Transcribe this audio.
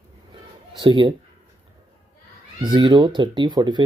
So here 0, 30, 45,